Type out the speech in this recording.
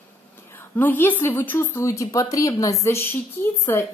Но если вы чувствуете потребность защититься